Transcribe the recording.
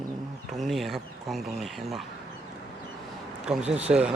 ตรงนี้นะครับกล้องตรงนี้เห็นไหม กล้องเซ็นเซอร์